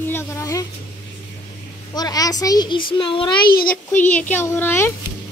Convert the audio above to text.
लग रहा है। और ऐसा ही इसमें हो रहा है। ये देखो ये क्या हो रहा है।